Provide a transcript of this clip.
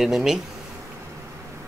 Enemy.